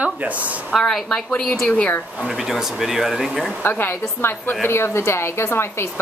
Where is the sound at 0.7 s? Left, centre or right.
Centre.